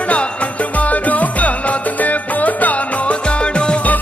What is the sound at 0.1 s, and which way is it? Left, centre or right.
Music, left.